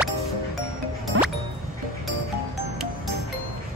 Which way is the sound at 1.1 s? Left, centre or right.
Right.